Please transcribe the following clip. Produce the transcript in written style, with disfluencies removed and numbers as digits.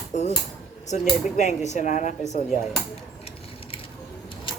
เออส่วนใหญ่บิ๊กแบงจะชนะนะ เป็นส่วนใหญ่